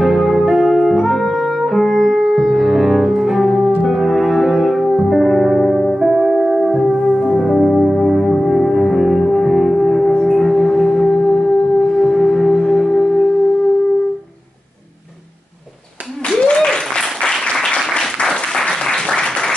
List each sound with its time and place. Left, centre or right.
0.0 s music: centre
7.2 s music: centre
9.8 s singing bowl: centre
11.9 s music: centre
16.3 s applause: centre
17.5 s applause: left